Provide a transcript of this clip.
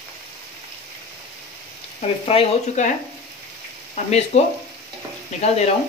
अभी फ्राई हो चुका है, अब मैं इसको निकाल दे रहा हूँ।